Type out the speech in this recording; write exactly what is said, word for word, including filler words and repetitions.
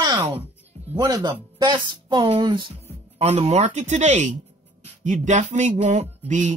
Down, one of the best phones on the market today. You definitely won't be.